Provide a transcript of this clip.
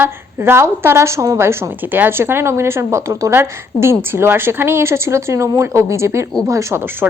রাউতারা সমবায় সমিতিতে। আজ সেখানে নমিনেশন পত্র তোলার দিন ছিল, আর সেখানেই এসেছিল তৃণমূল ও বিজেপির উভয় সদস্যরা।